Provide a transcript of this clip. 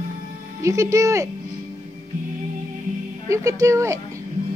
You could do it. You could do it.